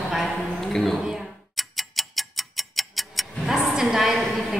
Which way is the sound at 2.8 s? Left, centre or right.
Centre.